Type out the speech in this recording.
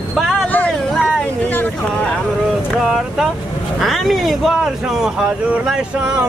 बालेनलाई नै छ हाम्रो शर्त, हामी गर्छौँ हजुरलाई।